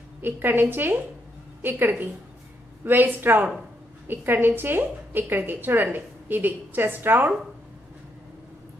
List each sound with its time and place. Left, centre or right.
0.2 s a woman's voice: right